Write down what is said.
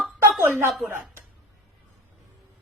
फक्त कोल्हापुरात.